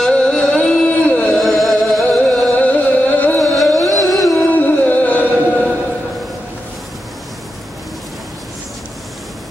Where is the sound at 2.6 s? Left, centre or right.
Left.